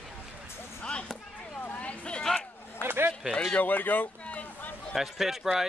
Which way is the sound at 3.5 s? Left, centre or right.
Left.